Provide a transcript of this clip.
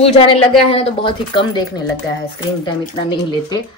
School जाने लगा है ना तो बहुत ही कम देखने लग गया है, स्क्रीन टाइम इतना नहीं लेते।